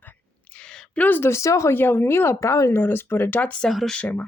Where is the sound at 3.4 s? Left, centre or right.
Centre.